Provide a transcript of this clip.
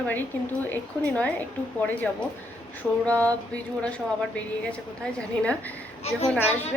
বাড়ি, কিন্তু এক্ষুনি নয়, একটু পরে যাব। সৌরভ, বিজু ওরা সব আবার বেরিয়ে গেছে কোথায় জানি না, যখন আসবে।